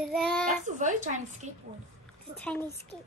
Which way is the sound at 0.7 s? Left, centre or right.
Right.